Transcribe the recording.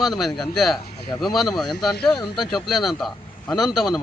అభిమానం ఆయనకి అంతే. అది అభిమానం ఎంత అంటే ఎంత చెప్పలేనంత అనంతం అన్నమాట.